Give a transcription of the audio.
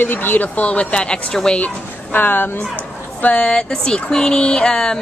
Really beautiful with that extra weight. But let's see, Queeney,